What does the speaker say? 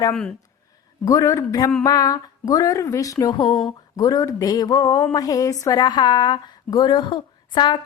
గురుర్బ్రహ్మ గురుర్విష్ణుః గురుర్దేవో మహేశ్వరః గురుః.